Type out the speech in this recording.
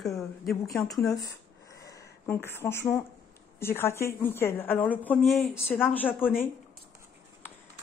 Des bouquins tout neufs. Donc franchement, j'ai craqué, nickel. Alors le premier, c'est l'art japonais.